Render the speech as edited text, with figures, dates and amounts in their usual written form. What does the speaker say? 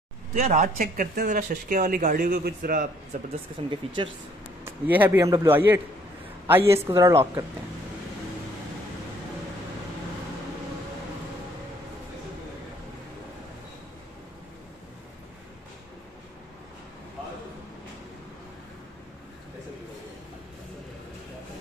तो यार आज चेक करते हैं ज़रा शशके वाली गाड़ियों के कुछ ज़रा ज़बरदस्त किस्म के फीचर्स। ये है BMW i8, आइए इसको ज़रा लॉक करते हैं।